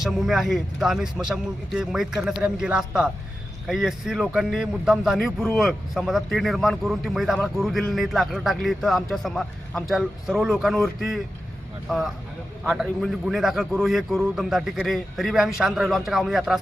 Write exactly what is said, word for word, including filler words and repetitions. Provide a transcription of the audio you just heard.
स्मशानभूमी आहे, तिथं आम्ही स्मशानभूमी ते मैत करण्यासाठी आम्ही गेला असता काही एस सी लोकांनी मुद्दाम जाणीवपूर्वक समाजात तेढ निर्माण करून ती मैत आम्हाला करू दिली नाही, लाकडं टाकली तर आमच्या समा आमच्या सर्व लोकांवरती अ, आट म्हणजे गुन्हे दाखल करू, हे करू, दमदाटी करे. तरी बी आम्ही शांत राहिलो. आमच्या गावामध्ये यात्रा.